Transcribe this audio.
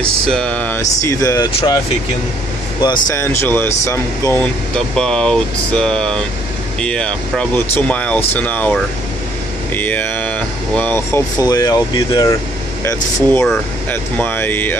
See the traffic in Los Angeles. I'm going about yeah, probably 2 miles an hour. Yeah, well, hopefully I'll be there at 4 at my